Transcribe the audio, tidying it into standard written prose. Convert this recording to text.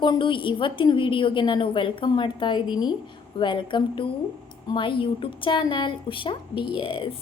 ಕೊಂಡು ಇವತ್ತಿನ ವಿಡಿಯೋಗೆ ನಾನು welcome ಮಾಡ್ತಾ ಇದ್ದೀನಿ. Welcome to my YouTube channel Usha BS.